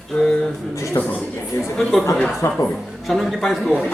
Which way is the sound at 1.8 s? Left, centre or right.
Centre.